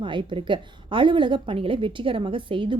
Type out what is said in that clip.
வாய்ப்பு இருக்கு. அலுவலக பணிகளை வெற்றிகரமாக செய்து